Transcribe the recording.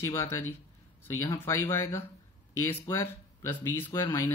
अच्छी बात है जी। सो यहाँ 5 आएगा, a square plus b square minus।